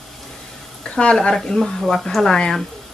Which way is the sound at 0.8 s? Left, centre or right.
Centre.